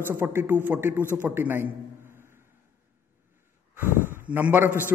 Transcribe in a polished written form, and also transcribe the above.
से 42, 42 से 49। Number of.